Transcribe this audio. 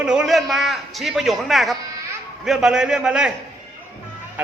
หนูเลื่อนมาชี้ประโยคข้างหน้าครับ เลื่อนมาเลยเลื่อนมาเลย